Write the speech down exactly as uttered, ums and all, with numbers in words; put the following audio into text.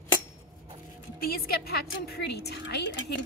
These get packed in pretty tight. I think